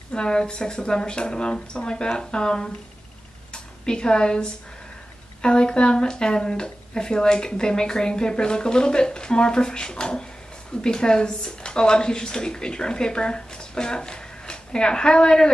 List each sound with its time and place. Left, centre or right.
0.1 s speech: left